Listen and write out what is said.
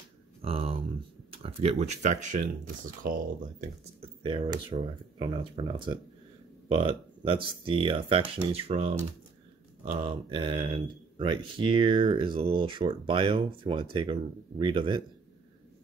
I forget which faction this is called. I think it's Aetheros, or I don't know how to pronounce it. But that's the faction he's from. And right here is a little short bio if you want to take a read of it.